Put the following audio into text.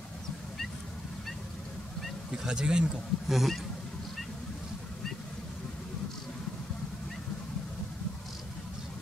ये खा जाएगा इनको।